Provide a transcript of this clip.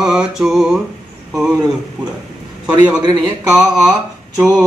चोर और पूरा, सॉरी अवग्रह नहीं है, का आ चो।